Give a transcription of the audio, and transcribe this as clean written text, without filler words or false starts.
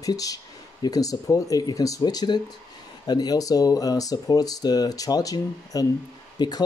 Pitch. You can support it, you can switch it, and it also supports the charging. And because